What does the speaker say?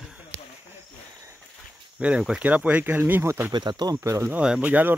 Miren, cualquiera puede decir que es el mismo Talpetatón, pero no, ya lo